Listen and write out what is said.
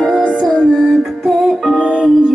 さなくていい。